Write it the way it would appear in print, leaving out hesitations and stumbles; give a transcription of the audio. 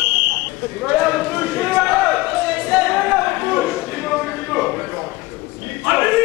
Right out, push. Right out. Right out, push. Keep moving, keep moving.